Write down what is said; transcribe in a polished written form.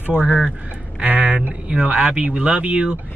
For her. And you know, Abby, we love you.